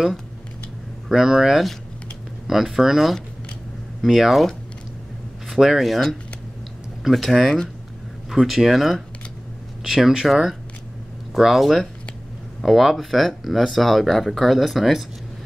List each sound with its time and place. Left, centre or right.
1.0 s speech: centre
5.5 s speech: centre
7.1 s speech: centre
8.3 s speech: centre